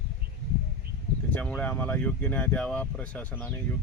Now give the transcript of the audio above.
त्याच्यामुळे आम्हाला योग्य न्याय द्यावा प्रशासनाने. योग्य.